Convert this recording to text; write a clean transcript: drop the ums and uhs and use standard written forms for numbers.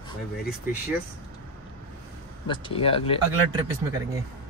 भाई, very spacious. बस ठीक है, अगला ट्रिप इसमें करेंगे।